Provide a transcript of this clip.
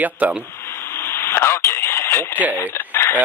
Etern. Ja, okej. Okej.